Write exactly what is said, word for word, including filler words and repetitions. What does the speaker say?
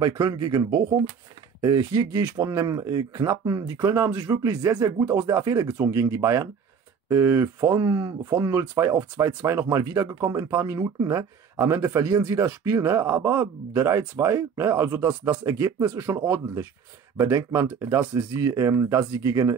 Bei Köln gegen Bochum. Äh, hier gehe ich von einem äh, knappen, die Kölner haben sich wirklich sehr, sehr gut aus der Affäre gezogen gegen die Bayern. Äh, von, von null zwei auf zwei zwei nochmal wiedergekommen in ein paar Minuten. Ne? Am Ende verlieren sie das Spiel, ne? Aber drei zwei, ne? Also das, das Ergebnis ist schon ordentlich. Bedenkt man, dass sie, ähm, dass sie gegen